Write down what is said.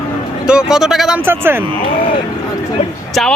তো কত টাকা দাম চাচ্ছেন? চাওয়া।